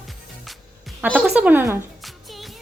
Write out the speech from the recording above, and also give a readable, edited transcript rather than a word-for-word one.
आता कसं बनवणार?